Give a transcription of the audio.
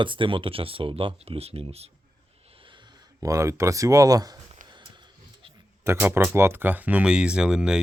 20 моточасов, да? Плюс-мінус. Вона відпрацювала. Така прокладка. Ну, ми її зняли не.